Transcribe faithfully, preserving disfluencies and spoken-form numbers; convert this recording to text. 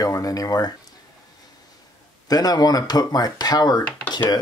Going anywhere. Then I want to put my power kit.